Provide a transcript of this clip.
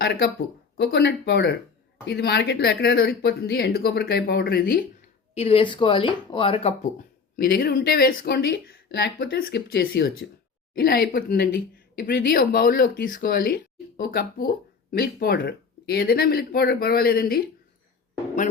అరకప్పు coconut powder, ఇది మార్కెట్లో ఎక్కడైనా దొరికిపోతుంది, ఎండు కొబ్బరికాయ పౌడర్ ఇది. ఇది వేసుకోవాలి ఓ అరకప్పు. మీ దగ్గర ఉంటే వేసుకోండి, లేకపోతే స్కిప్ చేసేయచ్చు. ఇలా అయిపోతుందండి. ఇప్పుడు ఇది ఒక బౌల్లోకి తీసుకోవాలి. ఒక cup milk powder, ఏదైనా మిల్క్ పౌడర్ పర్వాలేదండి. మన.